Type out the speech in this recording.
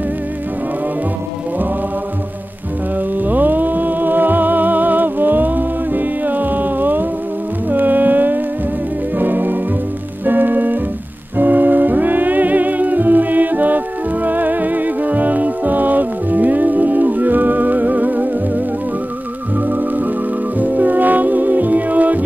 Aloha, vohi. Bring me the fragrance of ginger. Strum your